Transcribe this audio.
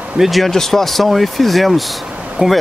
Mediante a situação aí fizemos.